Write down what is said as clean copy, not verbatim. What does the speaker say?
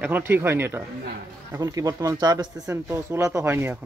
এখনো ঠিক হয়নি এটা? না। এখন কি বর্তমান চা বেচতেছেন তো চুলা তো হয়নি এখন।